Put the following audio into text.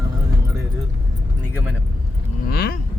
ഞങ്ങളുടെ ഒരു നിഗമനം.